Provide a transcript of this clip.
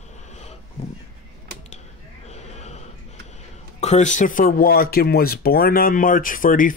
Christopher Walken was born on March 31st,